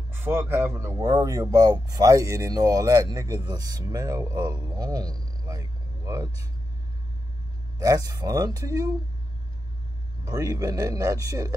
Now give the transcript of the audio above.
Fuck having to worry about fighting and all that, nigga. The smell alone, like, what? That's fun to you? Breathing in that shit.